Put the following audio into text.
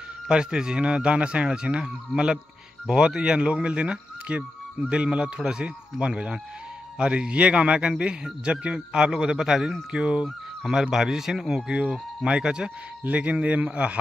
परिस्थिति छिन, दाना सैणा छिन, मतलब बहुत यन लोग मिलदिन कि दिल मतलब थोड़ा सी बंद हो जान। और ये गाँव में कन भी, जबकि आप लोगों ते बता दिन कि यो हमारे भाभी जी छिन, ऊँक यो मायका च, लेकिन ये।